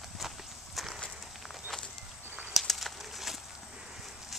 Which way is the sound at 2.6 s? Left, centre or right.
Centre.